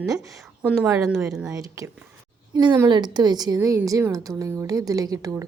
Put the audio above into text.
തന്നെ ഒന്ന് വഴന്നു വരുന്നതായിരിക്കും. ഇനി നമ്മൾ എടുത്ത് വെച്ചിരുന്ന ഇഞ്ചിയും വെളുത്തുള്ളിയും കൂടി ഇതിലേക്ക് ഇട്ട് കൊടുക്കും.